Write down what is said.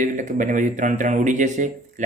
એટલે કે બંને બાજુ ત્રણ ત્રણ ઉડી જશે, એટલે.